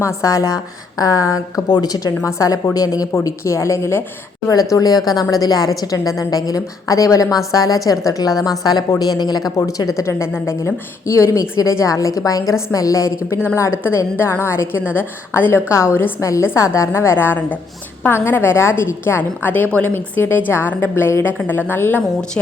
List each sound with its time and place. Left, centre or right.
0.0 s a woman's voice: left
1.7 s a woman's voice: left
3.2 s a woman's voice: left
4.7 s a woman's voice: left
9.6 s a woman's voice: left
10.0 s a woman's voice: left
16.2 s a woman's voice: left